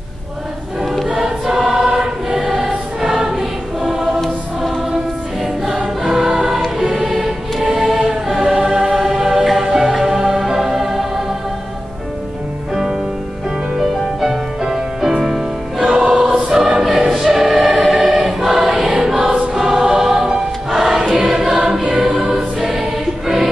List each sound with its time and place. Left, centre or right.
1.2 s choir: centre
6.0 s choir: centre
6.9 s music: centre
7.7 s choir: centre
8.4 s choir: centre
9.0 s music: centre
13.7 s music: centre
16.0 s choir: right
16.8 s choir: centre